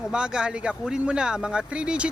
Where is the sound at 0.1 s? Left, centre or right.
Centre.